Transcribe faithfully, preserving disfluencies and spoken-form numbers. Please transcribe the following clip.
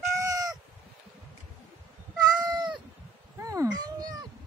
Hmm.